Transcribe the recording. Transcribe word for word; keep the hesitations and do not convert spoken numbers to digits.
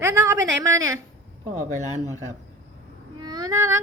แล้วน้องเอาไปไหนมาเนี่ย พ่อเอาไปร้านมาครับ อ๋อน่ารัก